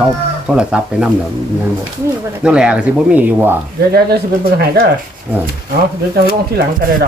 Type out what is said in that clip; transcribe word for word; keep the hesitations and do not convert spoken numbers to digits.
เอาโทรศัพท์ไปนำเดี๋ยวยังบ่ มีบ่ล่ะ นั่นแหละก็สิบ่มีอยู่บ่ เดี๋ยวเดี๋ยวเดี๋ยวสิไปเบิ่งให้เด้อ เออ เอาเดี๋ยวจะลงที่หลังก็ได้ดอก